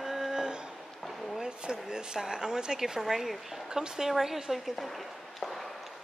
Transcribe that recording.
What's a good side? I'm gonna take it from right here. Come stand right here so you can take it.